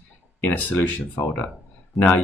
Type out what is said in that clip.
in a solution folder. Now